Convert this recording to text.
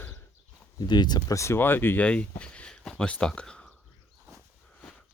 Дивіться, просіваю я її ось так.